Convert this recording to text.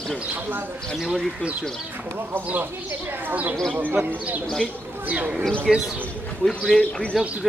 And Newari culture. But in case we preserve to the